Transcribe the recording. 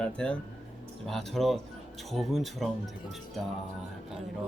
한테는 좀 아, 저분처럼 되고 싶다 약간 이런.